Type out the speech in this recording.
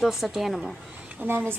Stuffed animal, and that is